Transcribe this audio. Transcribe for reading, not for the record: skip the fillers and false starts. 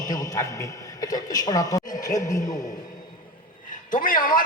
থাকবে। এটা কি সনাতন লিখে দিল। তুমি আমার।